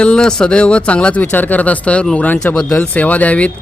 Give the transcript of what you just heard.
सदैव चांगलाच विचार करत असतं रुग्णांच्याबद्दल, सेवा द्यावीत.